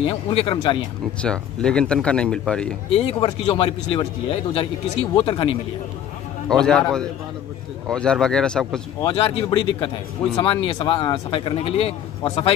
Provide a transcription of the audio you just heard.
हैं, उनके कर्मचारी हैं। अच्छा, लेकिन तनख्वाह नहीं मिल पा रही है। एक वर्ष की जो हमारी पिछले वर्ष की है 2021 की, वो तनख्वाह नहीं मिली है। औजार वगैरह सब कुछ। औजार की भी बड़ी दिक्कत है, कोई सामान नहीं है सफाई करने के लिए, और सफाई।